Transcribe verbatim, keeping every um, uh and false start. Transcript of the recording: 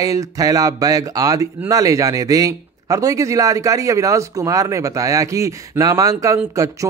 थैला, बैग आदि न ले जाने दें। हरदोई के जिलाधिकारी अविनाश कुमार ने बताया कि नामांकन कक्षों।